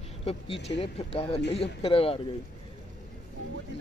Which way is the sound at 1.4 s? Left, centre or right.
Left.